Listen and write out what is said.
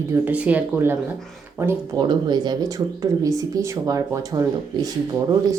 ভিডিওটা শেয়ার করলাম না, অনেক বড় হয়ে যাবে। ছোট্ট রেসিপি সবার পছন্দ, বেশি বড়।